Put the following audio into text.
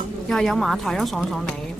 又係有馬蹄咯，爽爽地。